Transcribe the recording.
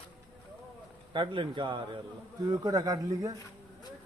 কাটলেন কা? আরে আল্লাহ। তুই কটা কাটলি গে?